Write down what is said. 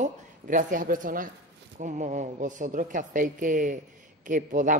Gracias a personas como vosotros que hacéis que podamos.